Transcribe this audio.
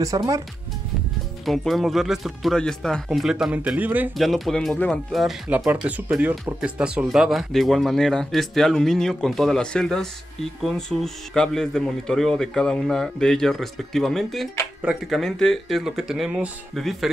Desarmar. Como podemos ver, la estructura ya está completamente libre. Ya no podemos levantar la parte superior porque está soldada. De igual manera, este aluminio con todas las celdas y con sus cables de monitoreo de cada una de ellas respectivamente. Prácticamente es lo que tenemos de diferencia.